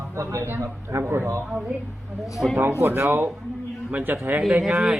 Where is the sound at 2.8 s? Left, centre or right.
Right.